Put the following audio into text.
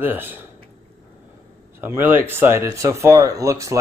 This. So I'm really excited. So far it looks